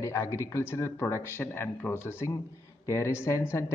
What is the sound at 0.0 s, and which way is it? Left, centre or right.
Speech, left.